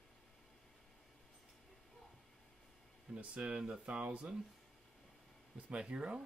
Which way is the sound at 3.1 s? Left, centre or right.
Right.